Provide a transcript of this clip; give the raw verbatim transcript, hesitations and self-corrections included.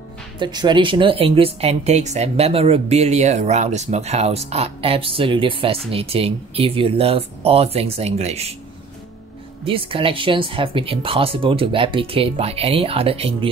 The traditional English antiques and memorabilia around the smokehouse are absolutely fascinating if you love all things English. These collections have been impossible to replicate by any other English.